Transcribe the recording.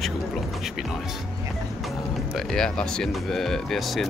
School block, which would be nice. Yeah. But yeah, that's the end of the.